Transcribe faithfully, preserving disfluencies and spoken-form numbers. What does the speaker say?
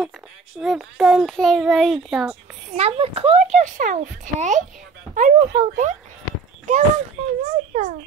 We're going to play Roblox. Now record yourself, Tay. I will hold it. Go and play Roblox.